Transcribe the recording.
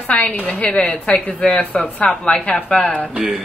I ain't even hit that. Take his ass up top like high five. Yeah.